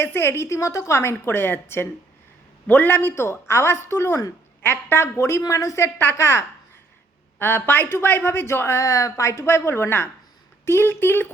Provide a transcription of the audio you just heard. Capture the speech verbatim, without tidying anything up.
এসে রীতিমতো কমেন্ট করে যাচ্ছেন। বললামই তো, আওয়াজ তুলুন। একটা গরিব মানুষের টাকা পাই টু পাইভাবে, পাই টু পাই বলবো না, তিল তিল।